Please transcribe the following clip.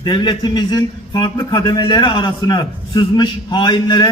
Devletimizin farklı kademeleri arasına sızmış hainlere.